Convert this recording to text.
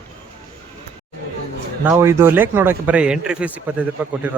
ನಾವು ಇದು ಲೇಕ್ ನೋಡೋಕೆ ಬರೀ ಎಂಟ್ರಿ ಫೀಸ್ 25 ರೂಪಾಯಿ ಕೊಟ್ಟಿರೋ.